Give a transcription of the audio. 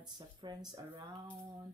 Sa friends around.